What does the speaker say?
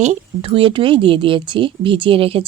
ধুয়ে টুয়েই দিয়ে দিয়েছি, ভিজিয়ে রেখেছি।